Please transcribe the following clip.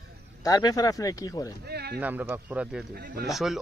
তার ব্যাপারে আপনি কি করেন? না, আমরা বাঘপুরা দিয়ে দিই, মানে শৈল।